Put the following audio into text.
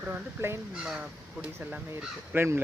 அப்புறம் வந்து பிளைன் பொடிஸ் எல்லாமே இருக்குது. பிளைன்.